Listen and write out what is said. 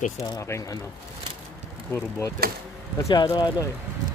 Ito sa aking ano, puro bote. Kasi araw-araw eh.